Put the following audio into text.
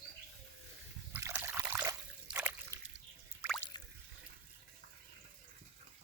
(no speech)